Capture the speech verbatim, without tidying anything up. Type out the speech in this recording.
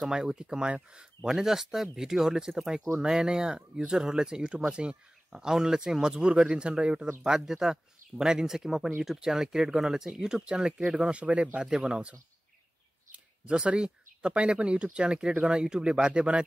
कमायो, उति कमायो भन्ने जस्ता भिडियोहरूले चाहिँ तपाईँको नयाँ नयाँ युजरहरूलाई चाहिँ युट्युबमा चाहिँ आउनलाई चाहिँ मजबुर गरिदिन्छन् र एउटा त बाध्यता बनाइदिन्छ कि म पनि YouTube channel create गर्नलाई चाहिँ YouTube channel create गर्न सबैलाई बाध्य बनाउँछ। जसरी तपाईँले पनि YouTube channel create गर्न युट्युबले बाध्य बनाए।